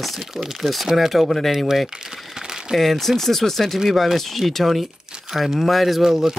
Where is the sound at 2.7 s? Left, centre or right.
Centre.